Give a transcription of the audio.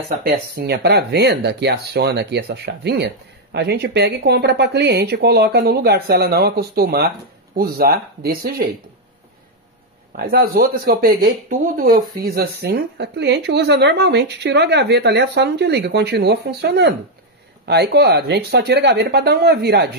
Essa pecinha para venda, que aciona aqui essa chavinha, a gente pega e compra para cliente e coloca no lugar, se ela não acostumar usar desse jeito. Mas as outras que eu peguei, tudo eu fiz assim, a cliente usa normalmente, tirou a gaveta ali, só não desliga, continua funcionando. Aí a gente só tira a gaveta para dar uma viradinha.